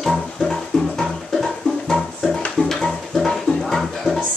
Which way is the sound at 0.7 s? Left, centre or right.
Centre.